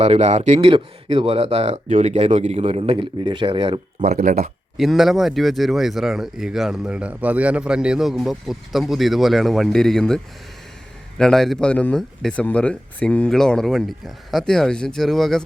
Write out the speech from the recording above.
അറിവിൽ ആർക്കെങ്കിലും ഇതുപോലെ ജോലിക്കായി നോക്കിയിരിക്കുന്നവരുണ്ടെങ്കിൽ വീഡിയോ ഷെയർ ചെയ്യാനും മറക്കില്ല കേട്ടോ. ഇന്നലെ മാറ്റി വെച്ചൊരു വൈസറാണ് ഈ കാണുന്നത്. അപ്പോൾ അത് കാരണം ഫ്രണ്ടിൽ നിന്ന് നോക്കുമ്പോൾ പുത്തൻ പുതിയതുപോലെയാണ് വണ്ടി ഇരിക്കുന്നത്. 2011 December single owner വണ്ടി. അത്യാവശ്യം ചെറുവക.